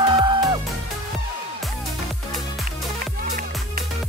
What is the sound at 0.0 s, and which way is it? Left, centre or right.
Music, centre.